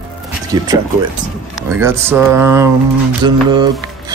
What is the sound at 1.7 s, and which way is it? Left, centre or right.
Speech, centre.